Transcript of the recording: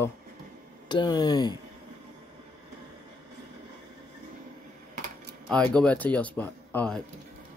Dang. Alright, go back to your spot. Alright.